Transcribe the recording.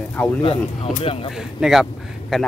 เอาเรื่อง เอาเรื่องครับผม นะครับขณะ